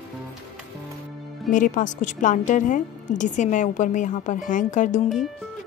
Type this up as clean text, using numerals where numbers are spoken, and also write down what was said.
मेरे पास कुछ प्लांटर है जिसे मैं ऊपर में यहाँ पर हैंग कर दूँगी।